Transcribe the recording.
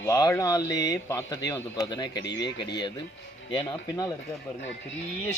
வாழ்நாளே பார்த்ததே வந்து பார்த்தீங்கன்னா கிடையவே கிடையாது. ஏன்னா பின்னால் இருக்க பாருங்க ஒரு பெரிய.